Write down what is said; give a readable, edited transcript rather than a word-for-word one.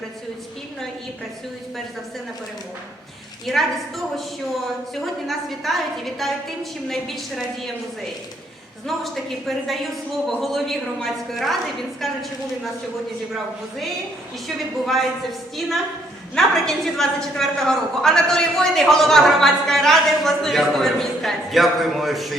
Працюють спільно і працюють перш за все на перемогу. І радість того, що сьогодні нас вітають і вітають тим, чим найбільше радіє музей. Знову ж таки, передаю слово голові громадської ради. Він скаже, чому він нас сьогодні зібрав в музеї і що відбувається в стінах наприкінці 24-го року. Анатолій Войний, голова громадської ради обласної військової адміністрації. Дякуємо, що